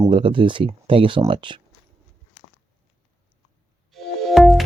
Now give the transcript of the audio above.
ಮೂಲಕ ತಿಳಿಸಿ. Thank you so much.